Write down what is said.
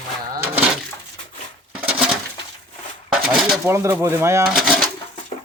பைய பொழந்துட போகுது மாயா.